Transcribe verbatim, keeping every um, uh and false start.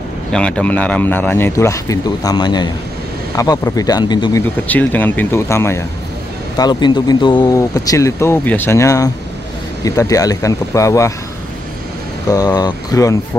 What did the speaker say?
Yang ada menara-menaranya itulah pintu utamanya ya. Apa perbedaan pintu-pintu kecil dengan pintu utama ya? Kalau pintu-pintu kecil itu biasanya kita dialihkan ke bawah, ke ground floor.